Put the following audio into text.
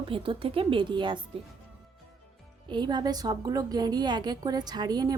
ভেতর থেকে বেরিয়ে আসবে। এইভাবে সবগুলো গেঁড়ি এক এক করে ছাড়িয়ে নেব।